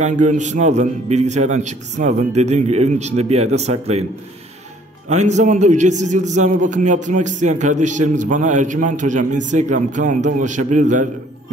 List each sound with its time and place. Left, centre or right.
0.0 s a man's voice: right
5.1 s a man's voice: right